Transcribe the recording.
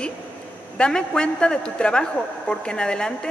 Dame cuenta de tu trabajo, porque en adelante.